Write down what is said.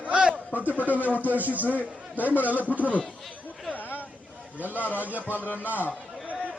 ಪ್ರತಿಭಟನೆ ಉದ್ದೇಶಿಸಿ ದಯಮಾಡಿ ಎಲ್ಲ ಕೂತ್ಕೋಬೇಕು. ಎಲ್ಲ ರಾಜ್ಯಪಾಲರನ್ನ.